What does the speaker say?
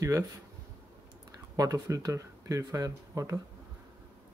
UF water filter purifier water.